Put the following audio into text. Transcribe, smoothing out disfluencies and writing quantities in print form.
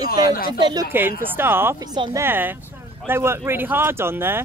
If they're looking for staff, it's on there. They work really hard on there.